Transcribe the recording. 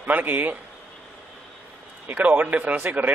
మనకి ఇక్కడ ఒకటి డిఫరెన్స్, ఇక్కడ.